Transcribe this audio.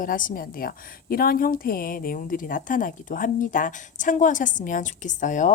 하시면 돼요. 이런 형태의 내용들이 나타나기도 합니다. 참고하셨으면 좋겠어요.